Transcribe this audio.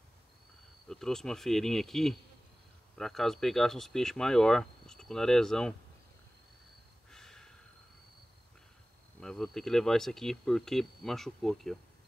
Eu trouxe uma feirinha aqui para caso pegasse uns peixes maior, uns tucunarezão. Mas vou ter que levar isso aqui porque machucou aqui, ó.